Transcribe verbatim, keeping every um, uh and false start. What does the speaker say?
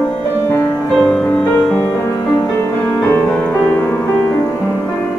(no speech)